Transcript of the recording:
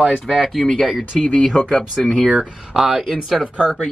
Vacuum, you got your TV hookups in here. Instead of carpet,